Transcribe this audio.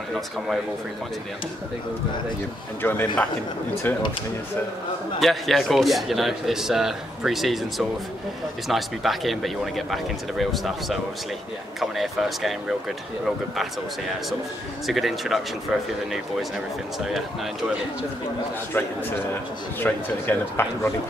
Not to come away with all 3 points at the end. You enjoy being back into it, obviously? Yeah, of course. You know, it's pre-season sort of. It's nice to be back in, but you want to get back into the real stuff. So obviously, coming here first game, real good battle. So yeah, sort of, it's a good introduction for a few of the new boys and everything. So yeah, no, enjoyable. Straight into it again, back at Rodney.